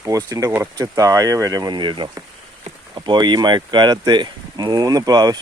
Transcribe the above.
പോസ്റ്റിന്റെ കുറച്ച് താഴെ വരെ വന്നിരുന്നു. അപ്പോൾ ഈ മഴക്കാലത്ത് 3 പ്രാവശ്യം.